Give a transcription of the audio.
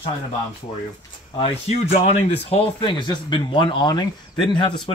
China bombs for you. Huge awning. This whole thing has just been one awning. They didn't have to split.